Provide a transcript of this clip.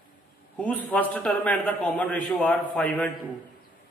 Whose first term and the common ratio are 5 and 2.